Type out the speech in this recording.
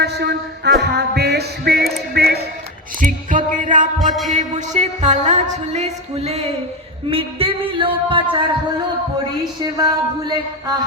শাসন, আহা বেশ বেশ বেশ। শিক্ষকেরা পথে বসে তালা ঝুলে স্কুলে, mid day meal পাচার হলো পরিষেবা ভুলে। আহা।